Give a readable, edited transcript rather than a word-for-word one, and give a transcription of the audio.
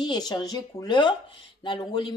Echange couleur, nalongoli.